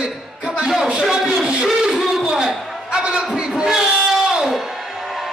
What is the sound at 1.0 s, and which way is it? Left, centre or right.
A man's voice, centre.